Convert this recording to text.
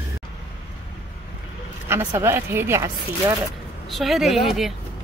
أنا سبقت هيدي على السيارة. شو هيدي يا هيدي؟